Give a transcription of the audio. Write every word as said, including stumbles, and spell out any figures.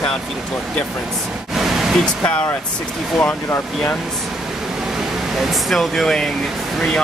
Pound-feet of torque difference. Peaks power at sixty-four hundred R P Ms. It's still doing three